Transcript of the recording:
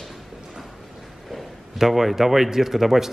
Давай, давай, детка, добавь.